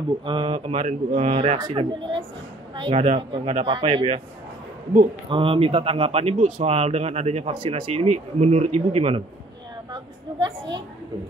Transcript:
Bu, kemarin Bu, reaksinya Bu? Alhamdulillah sih, baik. Nggak ada apa-apa ya Bu ya. Bu, minta tanggapan Ibu soal dengan adanya vaksinasi ini, menurut Ibu gimana Bu? Ya bagus juga sih.